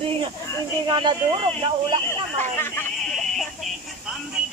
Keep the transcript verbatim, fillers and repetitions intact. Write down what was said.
Hindi nga, hindi nga nadurog, naulak naman.